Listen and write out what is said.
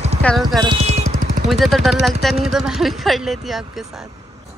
करो करो, मुझे तो डर लगता नहीं तो मैं भी कर लेती आपके साथ।